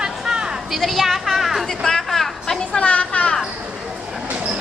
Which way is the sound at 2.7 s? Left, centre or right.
Left.